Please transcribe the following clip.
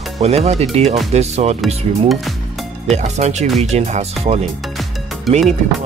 Whenever the day of this sword is removed, the Ashanti region has fallen. Many people